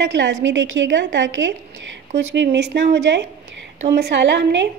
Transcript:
तक लाजमी देखिएगा ताकि कुछ भी मिस ना हो जाए। तो मसाला हमने